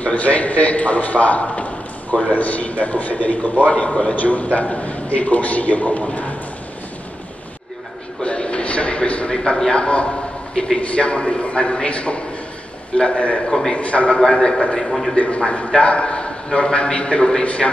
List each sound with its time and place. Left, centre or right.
0.0 s a man's voice: left
2.3 s a man's voice: left
3.6 s a man's voice: left
4.1 s a man's voice: left
8.2 s a sound: left
10.5 s a sound: left
10.8 s a man's voice: left
14.2 s a man's voice: left
14.8 s a man's voice: centre
15.1 s a man's voice: left